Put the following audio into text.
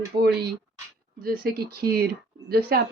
पोळी, जसे की खीर, जसे.